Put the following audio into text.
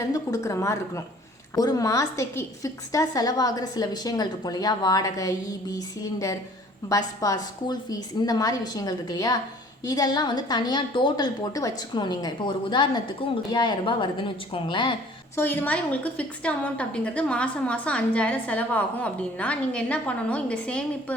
இருந்து கொடுக்குற மாதிரி இருக்கணும். ஒரு மாதத்துக்கு ஃபிக்ஸ்டாக செலவாகிற சில விஷயங்கள் இருக்கும் இல்லையா? வாடகை, EB, cylinder, bus pass, school fees, இந்த மாதிரி விஷயங்கள் இருக்கு இல்லையா? இதெல்லாம் வந்து தனியாக டோட்டல் போட்டு வச்சுக்கணும் நீங்கள். இப்போ ஒரு உதாரணத்துக்கு உங்களுக்கு 5000 ரூபாய் வருதுன்னு வச்சுக்கோங்களேன். ஸோ இது மாதிரி உங்களுக்கு ஃபிக்ஸ்டு அமௌண்ட் அப்படிங்கிறது மாதம் மாதம் 5000 செலவாகும் அப்படின்னா நீங்கள் என்ன பண்ணணும், இங்கே சேமிப்பு.